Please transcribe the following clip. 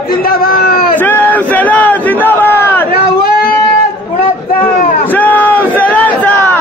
जिंदाबाद. शिवसेना जिंदाबाद. आवाज कुणाचा? शिवसेनेचा.